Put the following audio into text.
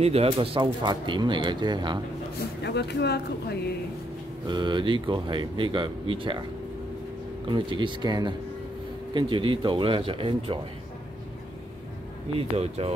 呢度係一個收發點嚟嘅啫嚇。有個 QR code 可以。呢個係 WeChat 啊，咁你自己 scan 啦。跟住呢度咧就 Android，呢度就。